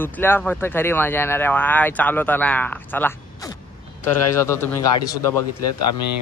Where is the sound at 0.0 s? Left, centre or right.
Centre.